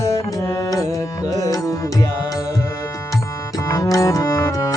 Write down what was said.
करूया.